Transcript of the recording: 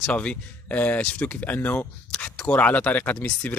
تشافي. شفتوا كيف انه حط كره على طريقه ميسي.